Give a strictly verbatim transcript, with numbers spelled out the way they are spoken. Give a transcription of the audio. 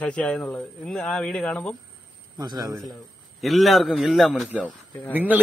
ശശിയായെന്നുള്ളത്. ഇന്ന് ആ വീഡിയോ കാണുമ്പം മനസ്സിലാവും, എല്ലാവർക്കും എല്ലാം മനസ്സിലാവും. നിങ്ങൾ.